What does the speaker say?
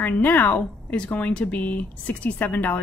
Now is going to be $67.